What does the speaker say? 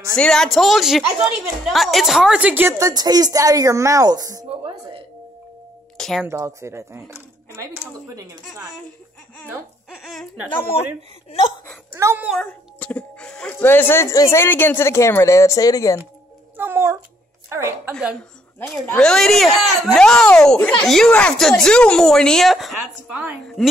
See, I told you. I don't even know. It's hard to get the taste out of your mouth. What was it? Canned dog food, I think. It might be chocolate pudding if it's not. No? Not chocolate no more. Pudding? No, no more. Say it again to the camera, Dad. Say it again. No more. All right, I'm done. No, you're not. Really, Nia? No! You have to do more, Nia. That's fine.